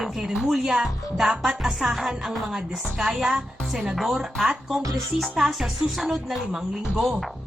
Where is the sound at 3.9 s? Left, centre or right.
Centre.